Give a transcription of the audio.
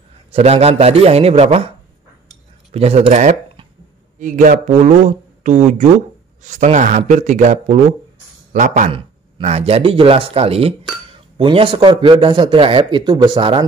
Sedangkan tadi yang ini berapa? Punya Satria F 37,5, hampir 38. Nah, jadi jelas sekali punya Scorpio dan Satria F itu besaran.